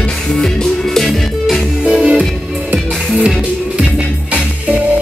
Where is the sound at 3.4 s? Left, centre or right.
Centre.